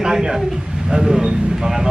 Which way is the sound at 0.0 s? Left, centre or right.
Centre.